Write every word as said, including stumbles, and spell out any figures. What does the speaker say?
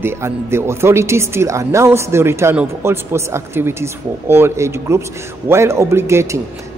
The, and the authority still announced the return of all sports activities for all age groups while obligating.